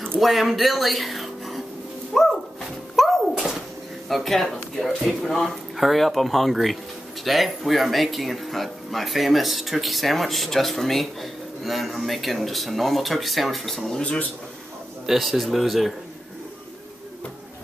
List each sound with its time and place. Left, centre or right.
0.2 s speech: centre
2.1 s bird: centre
3.0 s a sound: centre
4.1 s speech: centre
15.0 s speech: centre